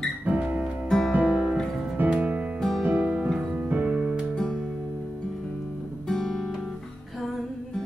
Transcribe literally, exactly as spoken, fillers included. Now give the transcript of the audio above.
Come.